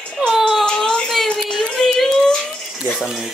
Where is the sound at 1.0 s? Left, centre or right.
Centre.